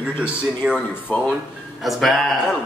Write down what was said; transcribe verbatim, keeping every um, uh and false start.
You're just sitting here on your phone. That's bad.